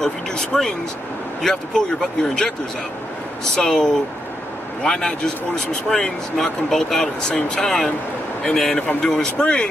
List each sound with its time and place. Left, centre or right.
0.0 s speech: centre
3.5 s speech: centre